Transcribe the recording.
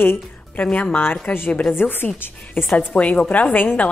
Para minha marca G Brasil Fit. Está disponível para venda.